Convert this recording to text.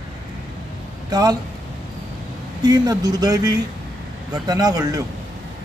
काल तीन दुर्दैवी घटना घडल्यो.